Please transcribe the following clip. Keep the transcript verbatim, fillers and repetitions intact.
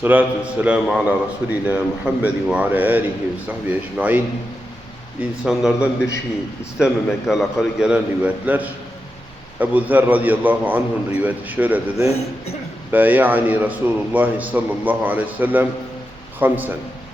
Salatu vesselamu ala Resulina Muhammed ve ala alihi ve sahbihi ecmain. İnsanlardan bir şey istememekle alakalı gelen rivayetler. Ebu Zer radıyallahu anh'ın rivayeti şöyle dedi. Bâya'ani Resulullah sallallahu aleyhi ve sellem hamsen.